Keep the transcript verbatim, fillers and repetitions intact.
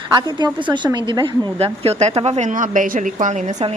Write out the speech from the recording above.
Aqui tem opções também de bermuda, que eu até tava vendo uma bege ali com a Lina.